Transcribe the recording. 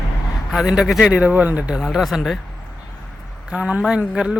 അതിന്റെയൊക്കെ ചെടിയുടെ പോലെ ഉണ്ട് കേട്ടോ. നല്ല രസമുണ്ട് കാണാൻ, ഭയങ്കര.